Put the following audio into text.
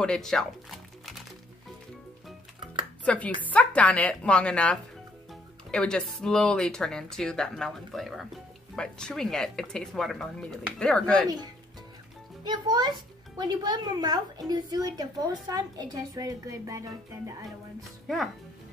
Coated shell. So if you sucked on it long enough, it would just slowly turn into that melon flavor. But chewing it, it tastes watermelon immediately. They are good. Mommy, the first, when you put it in your mouth and you chew it the first time, it tastes really good, better than the other ones. Yeah.